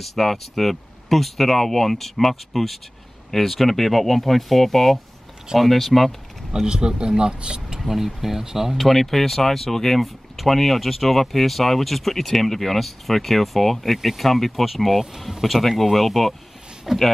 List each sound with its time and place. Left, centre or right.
0.0 s speech: centre
6.6 s speech: right
7.9 s speech: centre
8.7 s speech: centre